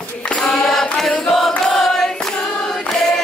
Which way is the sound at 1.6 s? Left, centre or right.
Centre.